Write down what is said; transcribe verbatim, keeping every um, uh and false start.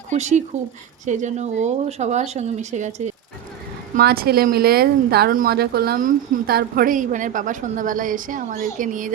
খুশি খুব, সেই জন্য ও সবার সঙ্গে মিশে গেছে। মা ছেলে মিলে দারুণ মজা করলাম। তারপরে ইভানের বাবা সন্ধ্যাবেলা এসে আমাদেরকে নিয়ে।